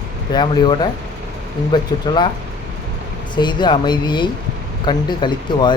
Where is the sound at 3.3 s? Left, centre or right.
Centre.